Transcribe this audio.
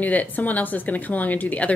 Knew that someone else is going to come along and do the other